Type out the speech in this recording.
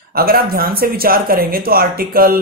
अगर आप ध्यान से विचार करेंगे तो आर्टिकल